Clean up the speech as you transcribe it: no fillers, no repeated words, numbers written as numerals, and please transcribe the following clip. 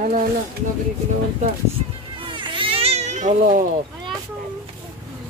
Ala, ala, ala, kini ta. Hello. Wala pong.